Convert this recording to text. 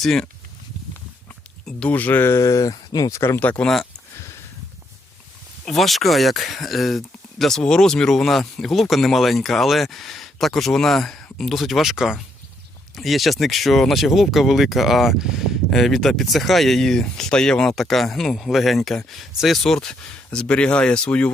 Дуже, ну, скажімо так, вона важка, як для свого розміру, вона головка не маленька, але також вона досить важка. Є часник, що наче головка велика, а він та підсихає і стає вона така, ну, легенька. Цей сорт зберігає свою.